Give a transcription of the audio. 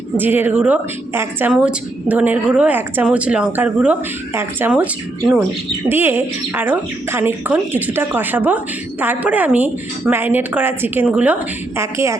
জিরের গুঁড়ো, 1 চামচ ধনের গুঁড়ো, 1 চামচ লঙ্কার গুঁড়ো, 1 চামচ নুন দিয়ে আরও খানিকক্ষণ কিছুটা কষাবো। তারপরে আমি ম্যারিনেট করা চিকেনগুলো একে।